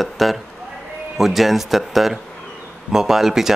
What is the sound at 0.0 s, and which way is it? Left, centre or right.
Speech, centre.